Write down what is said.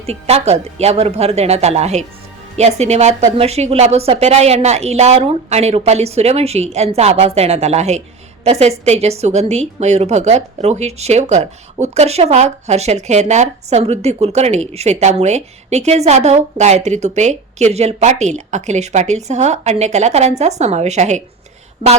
ताकद यावर भर देण्यात आला आहे. या सिनेमात पद्मश्री गुलाबो सपेरा यांना इला अरुण आणि रुपाली सूर्यवंशी यांचा आवाज देण्यात आला आहे. तसेच तेजस सुगंधी, मयूर भगत, रोहित शेवकर, उत्कर्ष वाघ, हर्षल खैरनार, समृद्धी कुलकर्णी, श्वेता मुळे, निखिल जाधव, गायत्री तुपे, किर्जल पाटील, अखिलेश पाटीलसह अन्य कलाकारांचा समावेश आहे.